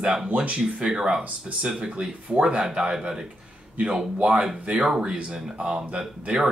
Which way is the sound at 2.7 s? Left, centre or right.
Centre.